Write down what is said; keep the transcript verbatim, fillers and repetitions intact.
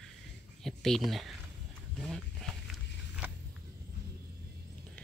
Tin nè.